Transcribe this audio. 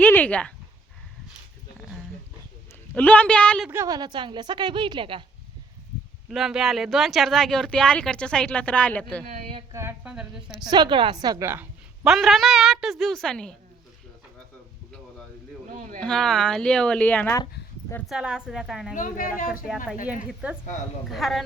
गेली का? लोंबे आलेत गव्हाला चांगल्या. सकाळी बघितल्या का? लोंबे आले दोन चार जागेवरती, अलीकडच्या साईडला तर आल्यात. एक 8-15 दिवसांनी. सगळा सगळा 15 नाही, 8च दिवसांनी. हा, लेवल येणार. तर चला, असू द्या, काय नाही, व्हिडिओला करते आता एंड इथंच, कारण.